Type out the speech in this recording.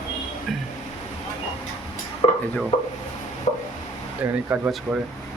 এই যে এখানে কাজ বাজ করে।